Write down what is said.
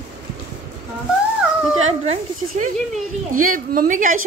हाँ। ये क्या है ड्राइंग किसी की? ये मेरी है। ये मम्मी की आई।